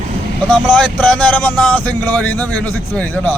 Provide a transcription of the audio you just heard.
അപ്പൊ നമ്മൾ ആ ഇത്രയും നേരം വന്ന സിംഗിൾ വഴിയിൽ നിന്ന് വീണ്ടും 6 വഴി കേട്ടോ.